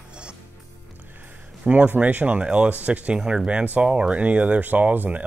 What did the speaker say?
For more information on the LS1600 bandsaw or any other saws in the